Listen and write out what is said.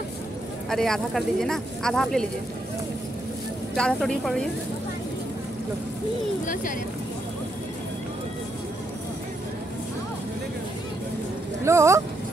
अरे आधा कर दीजिए ना, आधा आप ले लीजिए, आधा तोड़िए पकड़िए। लो। लो।